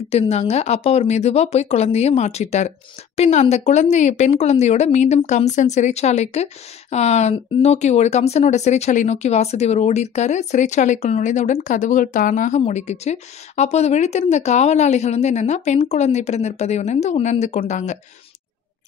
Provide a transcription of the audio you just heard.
இருந்தாங்க. அப்போ அவர் மெதுவாக போய் குழந்தையை மாற்றிட்டார். பின் அந்த பெண் குழந்தையோட மீண்டும் கம்சன் சிறைச்சாலைக்கு நோக்கி கம்சனோட சிறைச்சாலை நோக்கி வாசுதேவர் ஓடியிருக்காரு. சிறைச்சாலைக்குள் நுழைந்தவுடன் கதவுகள் தானாக மூடிக்குச்சு. அப்போது விழித்திருந்த காவலாளிகள் வந்து என்னன்னா பெண் குழந்தை பிறந்திருப்பதை உணர்ந்து கொண்டாங்க.